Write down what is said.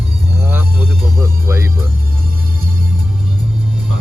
Ah, smoothie പോകുമ്പോൾ vibe.